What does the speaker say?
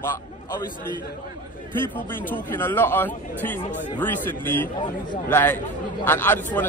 But obviously, people been talking a lot of things recently, like, and I just want to